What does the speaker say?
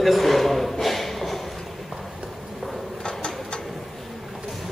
History.